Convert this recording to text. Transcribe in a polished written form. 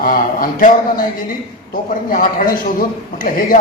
अंगठ्यावर नाही गेली तोपर्यंत मी 8 आणे शोधून म्हटलं हे घ्या.